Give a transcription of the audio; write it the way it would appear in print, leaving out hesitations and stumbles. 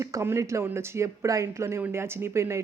కమ్యూనిటీలో ఉండొచ్చు. ఎప్పుడు ఆ ఇంట్లోనే ఉండి ఆ చినిగిపోయిన.